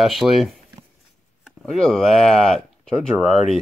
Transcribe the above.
Ashley. Look at that. Joe Girardi.